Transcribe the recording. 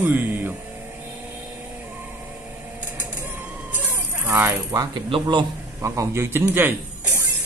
Ui. Rồi, quá kịp lúc luôn, vẫn còn dư 9 giây.